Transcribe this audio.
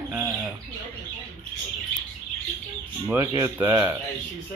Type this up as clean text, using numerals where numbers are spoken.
Look at that.